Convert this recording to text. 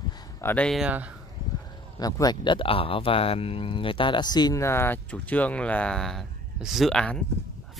Ở đây là quy hoạch đất ở và người ta đã xin chủ trương là dự án.